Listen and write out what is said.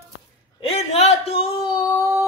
In hatu.